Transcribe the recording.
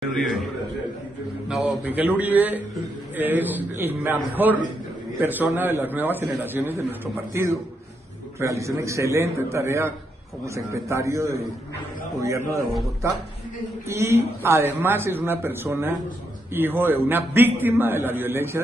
Uribe. No, Miguel Uribe es la mejor persona de las nuevas generaciones de nuestro partido. Realizó una excelente tarea como secretario de Gobierno de Bogotá y además es una persona hijo de una víctima de la violencia.